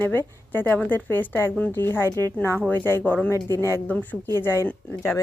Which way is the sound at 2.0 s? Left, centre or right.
Right.